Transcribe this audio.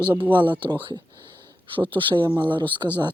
Забувала трохи. Що то ще я мала розказати?